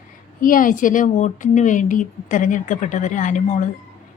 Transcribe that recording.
ഈ ആഴ്ചയിലെ വോട്ടിന് വേണ്ടി തിരഞ്ഞെടുക്കപ്പെട്ടവർ അനുമോള്.